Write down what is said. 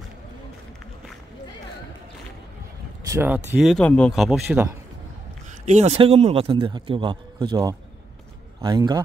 자, 뒤에도 한번 가봅시다. 이거는 새 건물 같은데 학교가, 그죠? 아닌가?